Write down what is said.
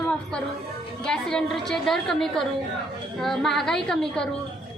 माफ करू, गॅस सिलेंडरचे दर कमी करू, महागाई कमी करू.